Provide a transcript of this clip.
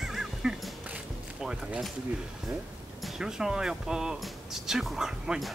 おい、早すぎる。広島はやっぱちっちゃい頃からうまいんだ。